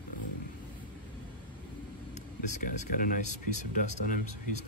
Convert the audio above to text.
This guy's got a nice piece of dust on him, so he's